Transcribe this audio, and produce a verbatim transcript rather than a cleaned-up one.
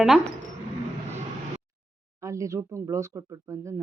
ಅಲ್ಲಿ ರೂಪಂಗೆ ಬ್ಲೌಸ್ ಕೊಟ್ಬಿಟ್ಟು ಬಂದು.